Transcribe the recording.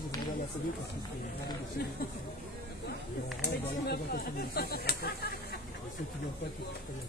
J'ai demandé à l'APD parce que je demandé des Et on rentre dans la présentation des licences, on rentre. Et ceux qui viennent pas, qui préviennent.